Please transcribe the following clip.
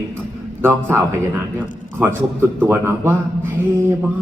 น้องสาวหายนะเนี่ย ขอชมสุดตัวนะว่าเท่มาก